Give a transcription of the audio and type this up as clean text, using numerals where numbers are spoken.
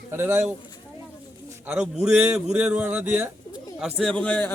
আর এরা আরো বুড়ে বুড়ে রওনা দিয়ে আসছে এবং।